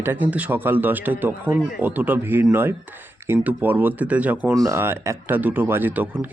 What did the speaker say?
এটা কিন্তু সকাল 10টায়, তখন অতটা ভিড় নয়, কিন্তু পরবর্তীতে যখন 1টা 2টো বাজে তখন।